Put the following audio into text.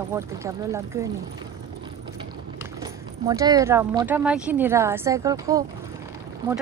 སྐོར་དེ་རྒྱབ་ལོགས་ལ་བསྐྱོན་ནི། མོ་ཊ་ཡོད་ར། མོ་ཊ་མ་འཁྱེར་ནི་ར་སའི་ཀལ་ཁོ།